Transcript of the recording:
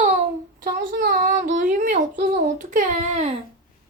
장순아, 너 힘이 없어서 어떡해.